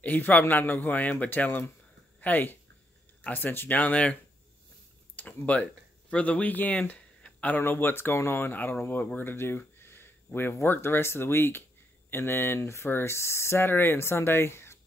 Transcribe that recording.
He probably not know who I am, but tell him, hey, I sent you down there. But for the weekend, I don't know what's going on. I don't know what we're going to do. We have worked the rest of the week. And then for Saturday and Sunday,